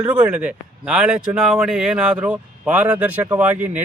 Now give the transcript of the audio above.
ಎಲ್ರಿಗೂ ಹೇಳಿದೆ, ನಾಳೆ ಚುನಾವಣೆ ಏನಾದರೂ ಪಾರದರ್ಶಕವಾಗಿ.